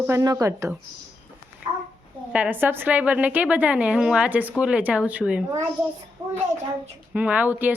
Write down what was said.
ન કરતો. તારા સબસ્ક્રાઈબરને કે બધાને, હું આજે સ્કૂલે જાઉં છું એમ. હું આજે સ્કૂલે જાઉં છું. હું આવું ત્યાં.